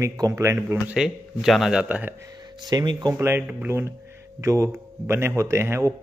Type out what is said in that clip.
Compliant balloon से जाना जाता है। Semi compliant balloon जो बने होते हैं वो।